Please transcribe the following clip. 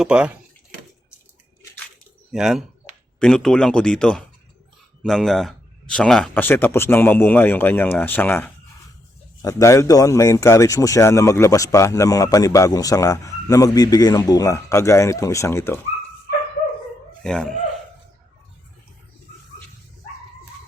Ito pa. Yan. Pinutulan ko dito ng sanga kasi tapos nang mamunga yung kanyang sanga. At dahil doon, may encourage mo siya na maglabas pa ng mga panibagong sanga na magbibigay ng bunga, kagaya nitong isang ito. Ayan.